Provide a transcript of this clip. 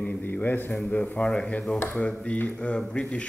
In the US and far ahead of the British.